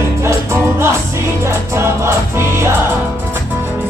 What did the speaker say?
Que alguna silla está vacía.